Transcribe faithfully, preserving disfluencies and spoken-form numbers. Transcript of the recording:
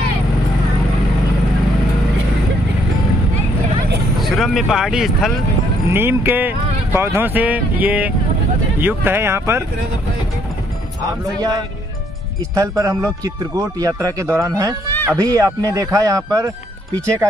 सुरम्य पहाड़ी स्थल नीम के पौधों से ये युक्त है। यहाँ पर भैया स्थल पर हम लोग चित्रकूट यात्रा के दौरान हैं। अभी आपने देखा यहाँ पर पीछे का।